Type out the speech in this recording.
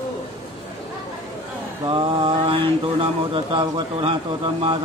Sādhu. Namo tassa bhagavato arahato sammā